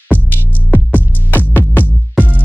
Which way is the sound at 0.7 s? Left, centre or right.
Left.